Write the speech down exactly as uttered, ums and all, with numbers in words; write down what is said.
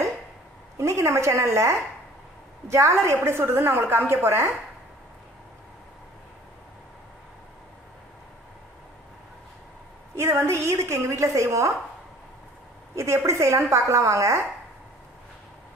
இன்றைக்கி நம்ம சேனலில் ஜாலர் எப்படி சுடுறதுன்னு நான் உங்களுக்கு காமிக்க போகிறேன். இதை வந்து ஈதுக்கு எங்கள் வீட்டில் செய்வோம். இது எப்படி செய்யலான்னு பார்க்கலாம் வாங்க.